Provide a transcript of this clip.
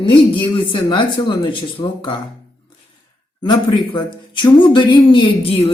Не ділиться націло на число k. Наприклад, чому дорівнює ділення?